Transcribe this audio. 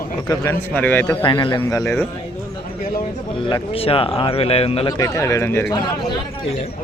Okay friends, మరి అయితే final ఏం కాలేదు. 1,06,500కి అయితే అడగడం జరిగింది.